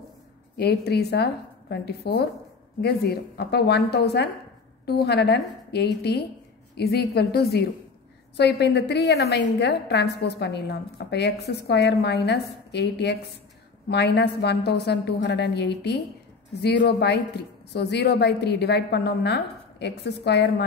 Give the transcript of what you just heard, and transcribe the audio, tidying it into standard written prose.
8 3s are 24, இங்கே 0. அப்போ 1280 is equal to 0. So இப்போ இந்த 3யை நம்ம இங்கே டிரான்ஸ்போஸ் பண்ணிடலாம். அப்போ x square minus 8x minus 1280 0 by 3. So 0 by 3 divide பண்ணோம்னா எக்ஸ் ஸ்கொயர்.